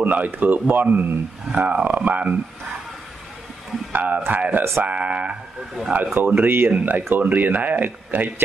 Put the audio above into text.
នឲ្យធ្វើបុណ្យ បានថែរក្សាឲ្យកូនរៀន ឲ្យកូនរៀនហើយ។